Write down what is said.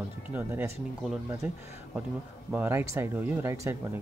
भन्छु। किन भन्दाखेरि एसेन्डिङ कोलोनमा चाहिँ अब तिम्रो राइट साइड हो, यो राइट साइड भनेको।